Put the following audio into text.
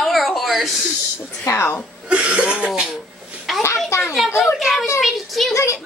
Or a horse? It's cow. I think that one cow was pretty cute. Look at.